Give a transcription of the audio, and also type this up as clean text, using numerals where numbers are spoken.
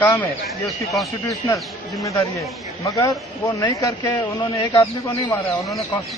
काम है, ये उसकी कॉन्स्टिट्यूशनल जिम्मेदारी है, मगर वो नहीं करके उन्होंने एक आदमी को नहीं मारा, उन्होंने।